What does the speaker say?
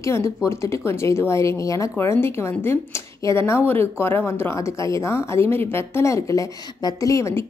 வந்து பொறுத்துட்டு கொஞ்சம் இதுவாயிருங்க. ஏன்னா குழந்தைக்கு வந்து எதனா ஒரு குறை வந்துடும், அதுக்காக தான். அதேமாதிரி வெத்தலை இருக்குல்ல, வெத்தலையை வந்து